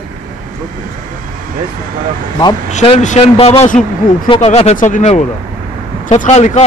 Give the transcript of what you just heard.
შენ ბაბას უფრო კარგად ეცოდინებოდა. ცოცხალი.